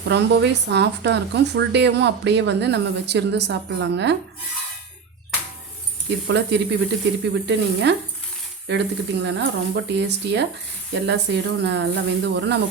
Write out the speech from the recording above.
ரொம்பவே சாஃப்டாக இருக்கும். ஃபுல் டேவும் அப்படியே வந்து நம்ம வச்சுருந்து சாப்பிட்லாங்க. இது போல் திருப்பி விட்டு திருப்பி விட்டு நீங்கள் எடுத்துக்கிட்டிங்களன்னா ரொம்ப டேஸ்டியாக எல்லா சைடும் நல்லா வெந்து வரும். நம்ம.